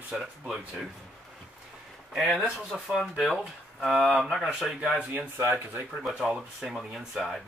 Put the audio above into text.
Set up for Bluetooth. And this was a fun build. I'm not going to show you guys the inside because they pretty much all look the same on the inside.